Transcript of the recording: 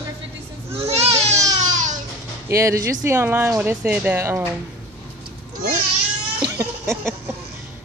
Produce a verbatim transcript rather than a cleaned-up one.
Yeah, did you see online where they said that, um, What?